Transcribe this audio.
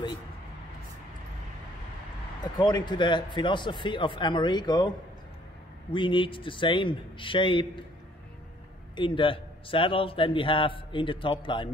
According to the philosophy of Amerigo, we need the same shape in the saddle than we have in the top line.